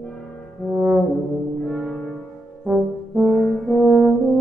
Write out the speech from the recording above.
(no speech)